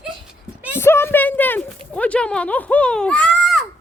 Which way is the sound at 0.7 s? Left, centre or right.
Centre.